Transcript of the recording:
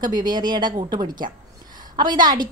ബിവേറിയയുടെ കൂട്ട് പിടിക്കാം. അപ്പോൾ ഇത്.